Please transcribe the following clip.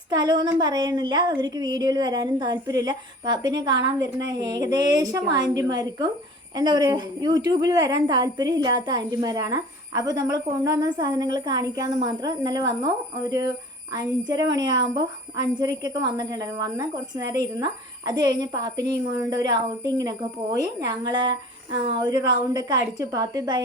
സ്ഥലമൊന്നും പറയണില്ല, അവർക്ക് വീഡിയോയിൽ വരാനും താല്പര്യമില്ല. പാപ്പിനെ കാണാൻ വരുന്ന ഏകദേശം ആൻറ്റിമാർക്കും എന്താ പറയുക, യൂട്യൂബിൽ വരാൻ താല്പര്യമില്ലാത്ത ആൻറ്റിമാരാണ്. അപ്പോൾ നമ്മൾ കൊണ്ടുവന്ന സാധനങ്ങൾ കാണിക്കാമെന്ന് മാത്രം. ഇന്നലെ വന്നു, ഒരു 5:30 മണിയാകുമ്പോൾ 5:30-ക്കൊക്കെ വന്നിട്ടുണ്ടായിരുന്നു. വന്ന് കുറച്ച് നേരം ഇരുന്ന് അത് കഴിഞ്ഞ് പാപ്പിനെയും കൊണ്ട് ഒരു ഔട്ടിങ്ങിനൊക്കെ പോയി. ഞങ്ങൾ ഒരു റൗണ്ടൊക്കെ അടിച്ച് പാപ്പി.